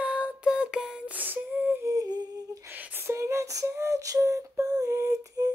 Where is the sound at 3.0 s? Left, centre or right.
Right.